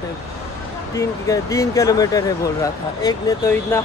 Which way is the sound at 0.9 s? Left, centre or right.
Centre.